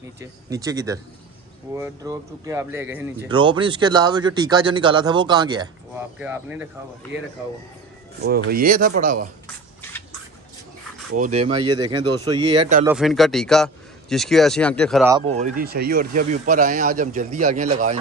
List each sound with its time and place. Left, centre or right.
0.2 s speech: centre
8.2 s speech: right
11.1 s speech: right
12.8 s a man's voice: centre
15.0 s speech: centre